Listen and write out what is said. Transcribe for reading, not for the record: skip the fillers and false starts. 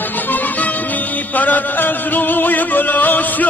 می‌پرد از روی گل.